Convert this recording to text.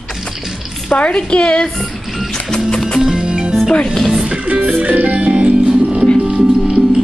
Spartacus! Spartacus.